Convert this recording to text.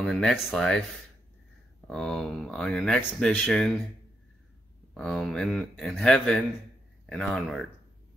On the next life, on your next mission, in heaven and onward.